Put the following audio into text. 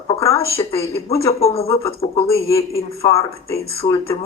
Покращити. І в будь-якому випадку, коли є інфаркти, інсульти.